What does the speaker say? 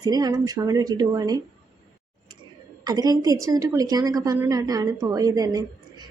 കാണാൻ പുഷ്പാമ്മയുടെ വീട്ടിൽ പോവാണേ. അത് കഴിഞ്ഞ് തിരിച്ചു വന്നിട്ട് കുളിക്കാന്നൊക്കെ പറഞ്ഞുകൊണ്ടാണ് ആൾ പോയത് തന്നെ.